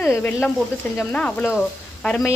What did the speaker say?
வெல்லம் போட்டு செஞ்சோம்னா அவ்வளோ அருமையாக.